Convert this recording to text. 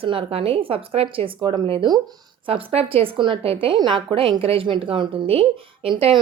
కానీ సబ్స్క్రైబ్ చేసుకోవడం లేదు. సబ్స్క్రైబ్ చేసుకున్నట్టయితే నాకు కూడా ఎంకరేజ్మెంట్గా ఉంటుంది. ఎంతో.